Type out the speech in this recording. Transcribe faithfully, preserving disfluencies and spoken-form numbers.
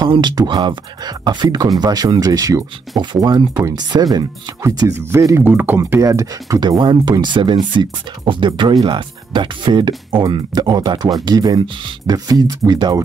Found to have a feed conversion ratio of one point seven, which is very good compared to the one point seven six of the broilers that fed on the, or that were given the feeds without.